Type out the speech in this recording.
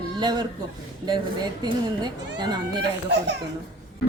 എല്ലാവർക്കും എന്റെ ഹൃദയത്തിൽ നിന്ന് ഞാൻ നന്ദി രേഖപ്പെടുത്തുന്നു.